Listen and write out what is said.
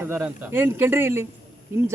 ಏನ್ ಕೇಳ್ರಿ ಇಲ್ಲಿ ನಿಮ್ಮ.